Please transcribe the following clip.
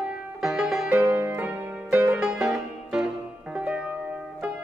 (no speech)